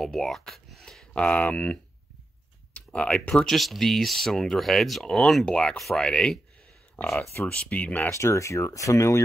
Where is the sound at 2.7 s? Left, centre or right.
Centre.